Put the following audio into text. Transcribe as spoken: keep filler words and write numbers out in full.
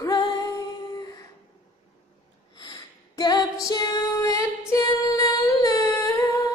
ใคร กับชีวิตที่เหลือ